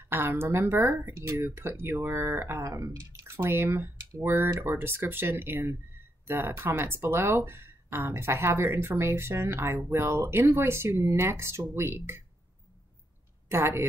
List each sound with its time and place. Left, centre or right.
0.0 s speech: right
2.6 s speech: right
13.5 s speech: right